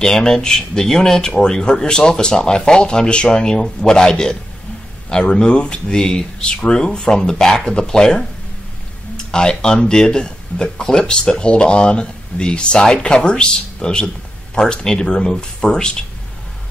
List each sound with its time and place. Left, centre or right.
0.0 s speech: centre